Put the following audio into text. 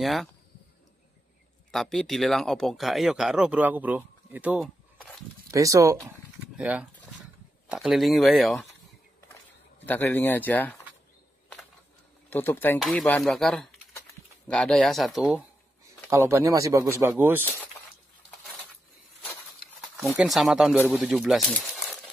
Ya. Tapi dilelang opo gak ya gak roh, bro, aku, bro. Itu besok ya. Tak kelilingi wae ya. Kita kelilingi aja. Tutup tangki bahan bakar nggak ada ya satu. Kalau bannya masih bagus-bagus. Mungkin sama tahun 2017 nih.